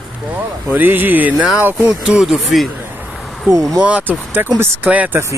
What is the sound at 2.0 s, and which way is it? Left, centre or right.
Speech, centre.